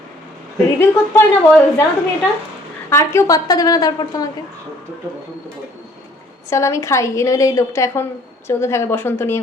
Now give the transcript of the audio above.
Reveal করতে হয় না বয়স, জানো তুমি এটা? আর কেউ পাত্তা দেবে না তারপর তোমাকে। 70টা বসন্ত পার করেছি। চল আমি খাই, এ নইলে এই লোকটা এখন চলতে থাকবে বসন্ত নিয়ে।